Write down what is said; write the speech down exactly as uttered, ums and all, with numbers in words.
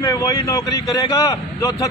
में वही नौकरी करेगा जो।